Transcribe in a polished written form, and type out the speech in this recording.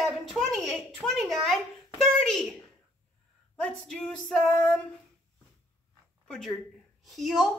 28, 29, 30. Let's do some, put your heel.